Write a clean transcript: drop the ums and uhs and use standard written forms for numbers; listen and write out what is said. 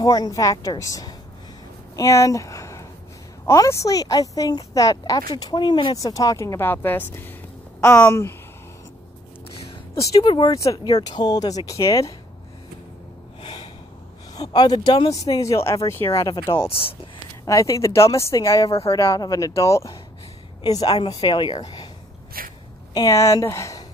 Important factors. And honestly, I think that after 20 minutes of talking about this, the stupid words that you're told as a kid are the dumbest things you'll ever hear out of adults. And I think the dumbest thing I ever heard out of an adult is I'm a failure. And